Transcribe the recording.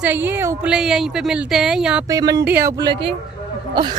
चाहिए उपले यहीं पे मिलते हैं, यहाँ पे मंडी है उपले की।